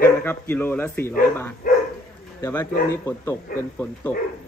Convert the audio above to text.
กันนะครับกิโลละ400 บาท แต่ว่าช่วงนี้ฝนตกเป็นฝนตก